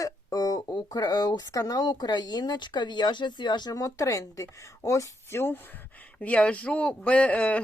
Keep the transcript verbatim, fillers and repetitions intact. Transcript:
З каналу Україночка в'яже, зв'яжемо тренди. Ось цю в'яжу.